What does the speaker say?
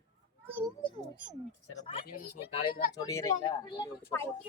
சரி, மதியம் காலையில் தான் சொல்லிடுறீங்களா?